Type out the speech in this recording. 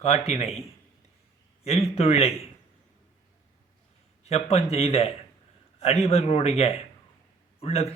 காட்டினை எரித்தொழிலை செப்பஞ்செய்த அடியவர்களுடைய.